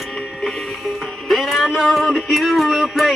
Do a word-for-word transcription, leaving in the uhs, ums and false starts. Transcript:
Then I know that you will play.